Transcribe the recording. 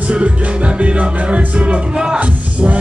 To the game, that mean I'm married to the block.